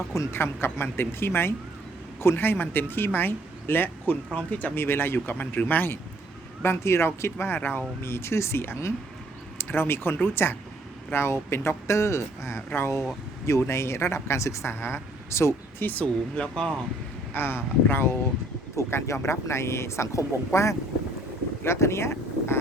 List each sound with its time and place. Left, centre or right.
0.3 s speech: left
4.8 s speech: left
6.6 s speech: left
15.8 s speech: left
16.4 s speech: centre
17.3 s speech: left
18.8 s speech: left